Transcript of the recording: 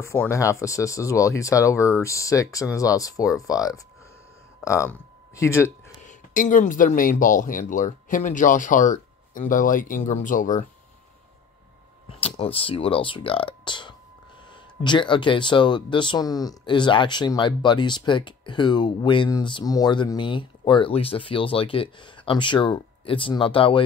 4.5 assists as well. He's had over 6 in his last 4 or 5. Ingram's their main ball handler. Him and Josh Hart, and I like Ingram's over. Let's see what else we got. Okay, so this one is actually my buddy's pick who wins more than me, or at least it feels like it. I'm sure it's not that way.